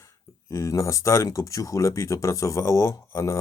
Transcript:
Na starym kopciuchu lepiej to pracowało, a na